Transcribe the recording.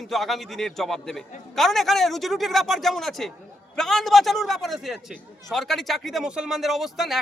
কিন্তু আগামী দিনের জবাব দেবে। কারণ এখানে রুজি রুটির ব্যাপার যেমন আছে, প্রাণ বাঁচানোর ব্যাপার এসে যাচ্ছে। সরকারি চাকরিতে মুসলমানদের অবস্থান।